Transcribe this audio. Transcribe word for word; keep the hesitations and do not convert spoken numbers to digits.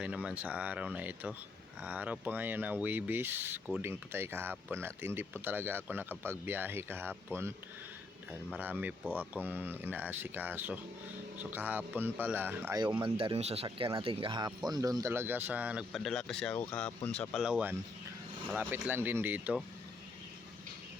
Naman sa araw na ito. Araw po ngayon ng Huwebes, coding po tayo kahapon at hindi po talaga ako nakapagbiyahe kahapon dahil marami po akong inaasikaso. So kahapon pala, ayaw umandar yung sasakyan natin kahapon. Doon talaga sa nagpadala kasi ako kahapon sa Palawan. Malapit lang din dito.